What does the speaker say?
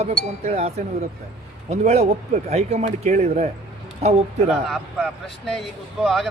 ಆಗಬೇಕು ಅಂತೇಳಿ ಆಸೆನೂ ಇರುತ್ತೆ. ಒಂದು ವೇಳೆ ಹೈಕಮಾಂಡ್ ಕೇಳಿದರೆ ತಾವು ಒಪ್ತೀರಾ? ಆ ಪ್ರಶ್ನೆ ಈಗ ಉದ್ಭವ.